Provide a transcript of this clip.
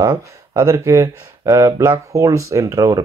அதற்கு black holes என்ற ஒரு